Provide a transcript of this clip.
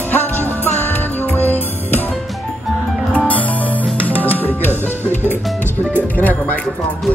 How'd you find your way? That's pretty good. That's pretty good. That's pretty good. Can I have a microphone, please?